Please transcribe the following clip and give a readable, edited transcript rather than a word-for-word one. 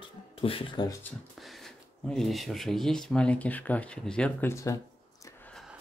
Туфель, кажется. Ну, здесь уже есть маленький шкафчик, зеркальце.